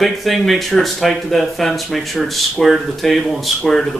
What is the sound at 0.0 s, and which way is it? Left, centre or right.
Speech, centre.